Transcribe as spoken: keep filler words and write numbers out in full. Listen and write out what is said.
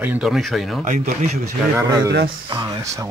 Hay un tornillo ahí, ¿no? Hay un tornillo que se ve por ahí atrás. Ah, esa.